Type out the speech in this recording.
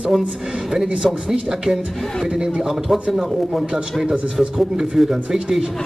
Uns. Wenn ihr die Songs nicht erkennt, bitte nehmt die Arme trotzdem nach oben und klatscht mit. Das ist fürs Gruppengefühl ganz wichtig.